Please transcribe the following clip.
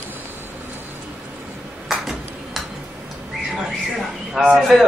제발 세라. 아, 세라.